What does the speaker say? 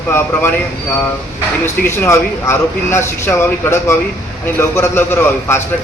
प्रमाणे इन्व्हेस्टिगेशन व्हावी, आरोपींना शिक्षा व्हावी, कडक व्हावी आणि लवकरात लवकर व्हावी. Fast track.